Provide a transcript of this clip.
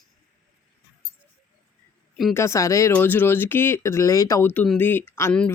ఇంకా సరే రోజు రోజుకి లేట్ అవుతుంది అని.